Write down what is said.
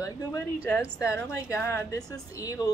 Like, nobody does that. Oh my god, this is evil.